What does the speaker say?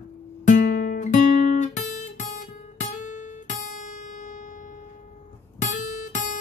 (no speech)